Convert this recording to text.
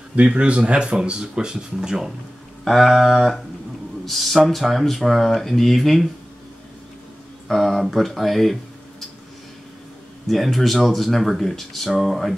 Do you produce on headphones? Is a question from John. Sometimes in the evening, but the end result is never good, so I